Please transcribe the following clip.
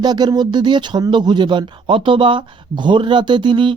ডাকের মধ্যে দিয়ে ছন্দ খুঁজে পান, অথবা ঘোর রাতে তিনি।